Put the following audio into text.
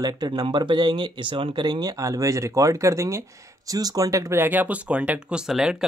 Selected number पे जाएंगे, इसे ऑन करेंगे, ऑलवेज रिकॉर्ड कर देंगे। चूज कॉन्टैक्ट पे जाके आप उस कॉन्टैक्ट को सेलेक्ट कर।